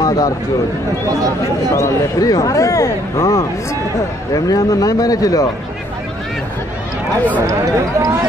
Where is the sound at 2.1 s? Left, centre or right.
Left.